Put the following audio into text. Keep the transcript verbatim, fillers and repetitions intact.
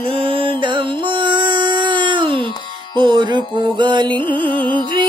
ஒரு புகழின்றி.